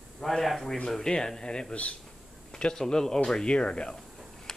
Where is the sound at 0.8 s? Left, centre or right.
Centre.